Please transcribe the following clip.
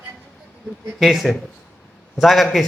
কি হয়েছে? জায়গার কি?